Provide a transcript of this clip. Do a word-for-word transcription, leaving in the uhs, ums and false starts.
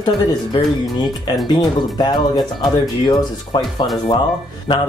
Of it is very unique, and being able to battle against other Geos is quite fun as well. Now,